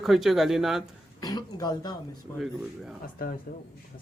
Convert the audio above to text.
खंयचे घालिनात? घालता आमी. वेगवेगळे, आं. आसता.